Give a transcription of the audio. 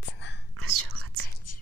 なお正月。